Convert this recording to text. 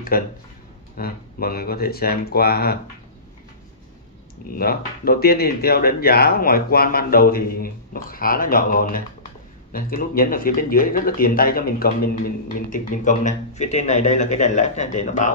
Cần mọi người có thể xem qua ha. Đó, đầu tiên thì theo đánh giá ngoài quan ban đầu thì nó khá là nhỏ gọn này. Đây, cái nút nhấn ở phía bên dưới rất là tiện tay cho mình cầm, mình cầm này. Phía trên này đây là cái đèn led này để nó báo.